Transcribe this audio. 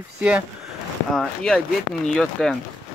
все и одеть на нее тент.